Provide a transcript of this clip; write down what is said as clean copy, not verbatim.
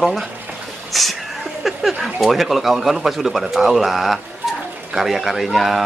Lah. Pokoknya kalau kawan-kawan pasti udah pada tahu lah karya-karyanya.